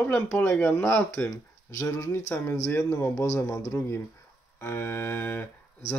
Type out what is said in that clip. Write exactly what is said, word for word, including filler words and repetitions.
Problem polega na tym, że różnica między jednym obozem a drugim ee,